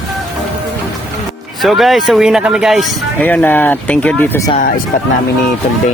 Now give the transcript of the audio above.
So guys, uwi na kami guys. Ayun, thank you dito sa spot namin ni Tulde.